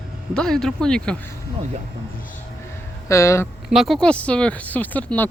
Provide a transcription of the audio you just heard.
Да, гідропоніка. Ну як там же ж? На